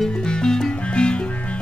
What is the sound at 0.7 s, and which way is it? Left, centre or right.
Music, left.